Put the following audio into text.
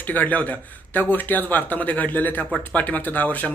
घडल्या होत्या त्या गोष्टी आज भारतामध्ये घडलेल्या त्या पाठीमागच्या 10 वर्षामध्ये.